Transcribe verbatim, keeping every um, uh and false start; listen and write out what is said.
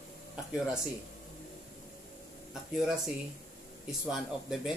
Accuracy. Accuracy is one of the